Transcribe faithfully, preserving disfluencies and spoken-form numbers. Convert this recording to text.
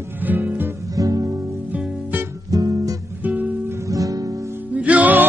Yo.